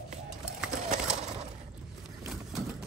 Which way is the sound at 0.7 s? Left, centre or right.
Right.